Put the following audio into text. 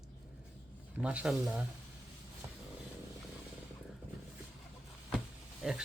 মাশাল্লাহ।